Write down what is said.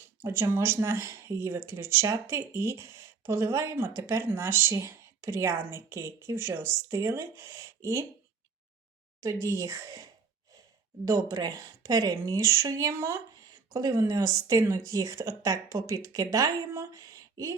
Отже, можна її виключати і поливаємо тепер наші пряники, які вже остили, і тоді їх добре перемішуємо. Коли вони остинуть, їх отак попідкидаємо і